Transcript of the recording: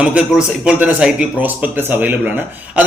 നമുക്ക് ഇപ്പോൾ തന്നെ സൈറ്റിൽ പ്രോസ്പെക്ടസ് അവൈലബിൾ ആണ്. അത്.